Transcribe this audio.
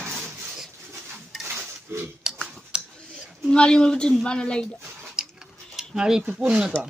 ꯉꯥꯔꯤ ꯃꯔꯨ ꯊꯤꯟꯕ ꯃꯥꯅ ꯂꯩꯗ꯫ ꯉꯥꯔꯤ ꯄꯤꯄꯨꯟ ꯅꯠꯇ꯭ꯔꯣ?